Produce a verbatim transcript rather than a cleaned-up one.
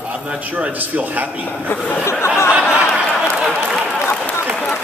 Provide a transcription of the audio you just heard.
I'm not sure. I just feel happy.